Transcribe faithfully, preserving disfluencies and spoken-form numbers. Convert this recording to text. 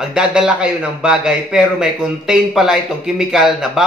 Magdadala kayo ng bagay pero may contain pala itong chemical na.